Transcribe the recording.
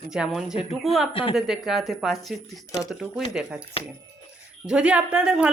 যেমন যেটুকু আপনাদের দেখাতে পারছি ততটুকুই দেখাচ্ছি। যদি আপনাদের ভালো।